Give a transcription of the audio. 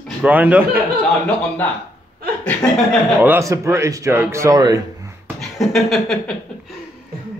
Grindr? No, I'm not on that. Oh, that's a British joke, sorry.